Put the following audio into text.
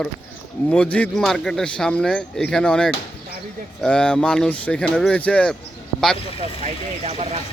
মসজিদ মার্কেটের সামনে এখানে অনেক মানুষ এখানে রয়েছে।